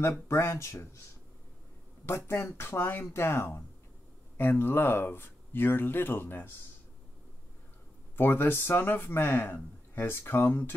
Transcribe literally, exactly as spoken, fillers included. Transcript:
The branches, but then climb down and love your littleness. For the Son of Man has come to